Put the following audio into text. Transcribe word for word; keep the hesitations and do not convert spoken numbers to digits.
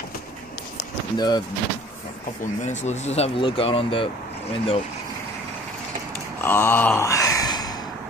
In a couple of minutes, let's just have a look out on the window. Ah.